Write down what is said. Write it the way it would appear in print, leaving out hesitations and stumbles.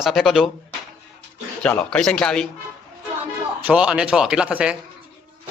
ફેંકો જો. ચાલો, કઈ સંખ્યા આવી? 6 અને 6 કેટલા થશે?